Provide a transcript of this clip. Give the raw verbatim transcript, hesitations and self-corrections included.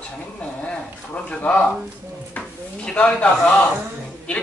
재밌네. 브론즈가 기다리다가.